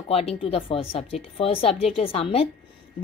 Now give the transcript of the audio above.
According to the first subject. First subject is Amit.